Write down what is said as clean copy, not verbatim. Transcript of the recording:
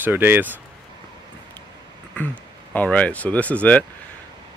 So days. All right, so this is it.